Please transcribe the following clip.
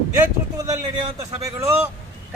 ನೇತೃತ್ವದಲ್ಲಿ ನಡೆಯುವಂಥ ಸಭೆಗಳು.